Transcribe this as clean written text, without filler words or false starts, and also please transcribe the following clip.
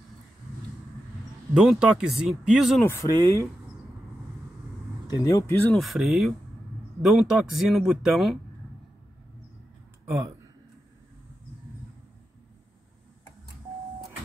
Dou um toquezinho, piso no freio, entendeu? Piso no freio, dou um toquezinho no botão, ó.